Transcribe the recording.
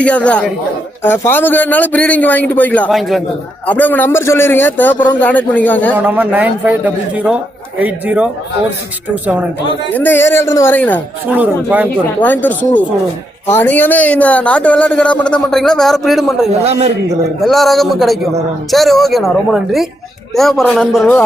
அடிக்காதான். ஃபார்முக்கு வேணாலும் ப்ரீடிங் வாங்கிட்டு போய்க்கலாம். வாங்கிக்கலாம். அப்படியே உங்க நம்பர் சொல்லிருங்க, தேவைப்படுறவங்க கான்டாக்ட் பண்ணிக்குவாங்க. நம்ம 9500804627. எந்த ஏரியால இருந்து வரீங்கண்ணா? சூலூர், கோயம்புத்தூர். கோயம்புத்தூர் சூலூர். நீங்க வந்து இந்த நாட்டு வெள்ளாட்டு கடை மட்டும் தான் பண்றீங்களா, வேற பிரீடும் பண்றீங்களா? எல்லாமே இருக்குங்க தலைவர். எல்லா ரகமும் கிடைக்கும். சரி, ஓகேண்ணா, ரொம்ப நன்றி. தேவைப்படுற நண்பர்கள்.